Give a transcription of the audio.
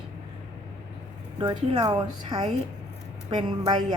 โดยที่เราใช้ เป็นใบใหญ่